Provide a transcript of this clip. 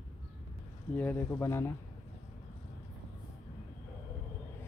ये है देखो बनाना।